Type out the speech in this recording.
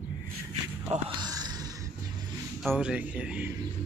और एक है।